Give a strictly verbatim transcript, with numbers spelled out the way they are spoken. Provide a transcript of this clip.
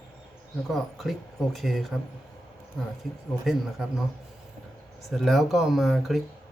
แล้วก็คลิกโอเคครับอ่าคลิก Open นะครับเนาะ เสร็จแล้วก็มาคลิก